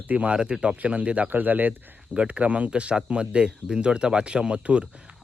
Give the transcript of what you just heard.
ती महारथी टॉपचे नंदी दाखल झाले आहेत. गट क्रमांक 7मध्ये बिंजोडचा बादशाह मथुर.